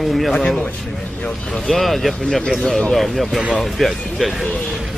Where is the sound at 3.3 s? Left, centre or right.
Centre.